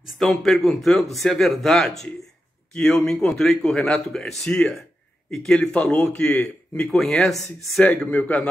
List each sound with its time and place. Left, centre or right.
0.2 s a man's voice: centre
7.8 s a man's voice: left